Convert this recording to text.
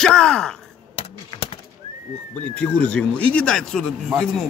Ух, блин, фигуру зевнул. Иди дай отсюда, зевнул.